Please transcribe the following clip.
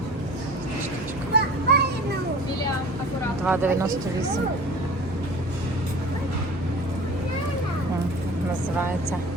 Штучка. 2,98. Називається.